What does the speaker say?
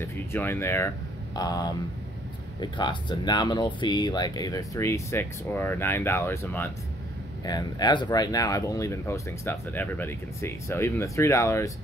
If you join there, it costs a nominal fee, like either $3, $6, or $9 a month. And as of right now, I've only been posting stuff that everybody can see. So even the $3